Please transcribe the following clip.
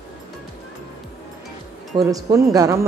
ஒரு ஸ்பூன் கரம்